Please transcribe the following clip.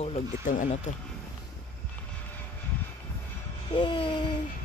Hulog itong ano ko. Yay!